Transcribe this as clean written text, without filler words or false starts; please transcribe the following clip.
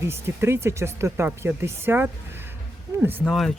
230, частота 50. Ну, не знаю.